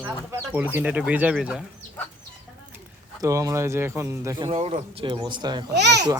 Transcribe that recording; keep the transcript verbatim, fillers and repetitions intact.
পলিথিনটা একটু ভেজা ভেজা। তো আমরা এই যে এখন দেখেন যে অবস্থা, এখন একটু।